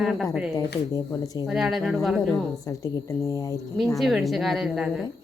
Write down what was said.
കറക്റ്റായിട്ട് ഇതേപോലെ ചെയ്ത് ഒരാളെന്നോട് പറഞ്ഞു, റിസൾട്ട് കിട്ടുന്നതായിരിക്കും. മിഞ്ചി മേടിച്ച് കാലിടാൻ.